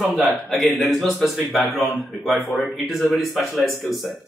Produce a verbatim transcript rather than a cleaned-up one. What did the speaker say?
From that, again, there is no specific background required for it. It is a very specialized skill set.